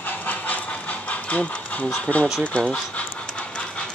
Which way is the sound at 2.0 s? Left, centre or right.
Left.